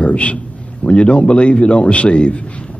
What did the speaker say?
When you don't believe, you don't receive.